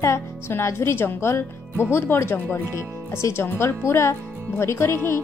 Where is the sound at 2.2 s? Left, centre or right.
Left.